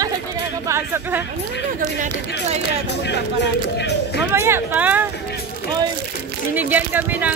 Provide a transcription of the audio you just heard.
Kakapasok lang. Ano ang gagawin natin dito ay magpaparada? Mamaya pa. Oy, binigyan kami ng